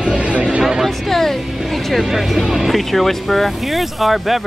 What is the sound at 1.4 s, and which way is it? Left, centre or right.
Music, centre.